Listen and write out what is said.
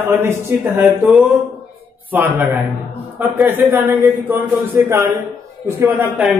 अनिश्चित है तो फॉर लगाएंगे। अब कैसे जानेंगे कि कौन कौन से कार्य, उसके बाद आप टाइम।